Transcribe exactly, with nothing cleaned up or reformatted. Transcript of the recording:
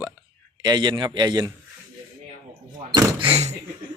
แอร์เย็นครับแอร์เย็น แม่บอกกูฮ้อน